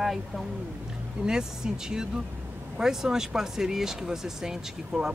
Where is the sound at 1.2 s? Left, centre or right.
Centre.